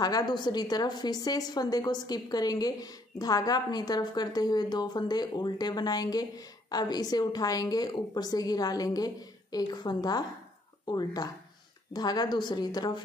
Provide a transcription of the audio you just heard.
धागा दूसरी तरफ, फिर से इस फंदे को स्किप करेंगे, धागा अपनी तरफ करते हुए दो फंदे उल्टे बनाएंगे। अब इसे उठाएंगे, ऊपर से गिरा लेंगे, एक फंदा उल्टा, धागा दूसरी तरफ।